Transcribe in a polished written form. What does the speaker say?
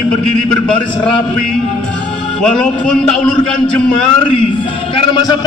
Berdiri berbaris rapi, walaupun tak ulurkan jemari, karena masa.